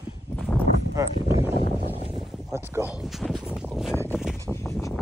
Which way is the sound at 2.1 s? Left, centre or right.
Centre.